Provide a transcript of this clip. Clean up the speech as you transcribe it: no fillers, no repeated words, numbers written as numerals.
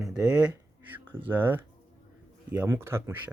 De şu kıza yamuk takmışlar.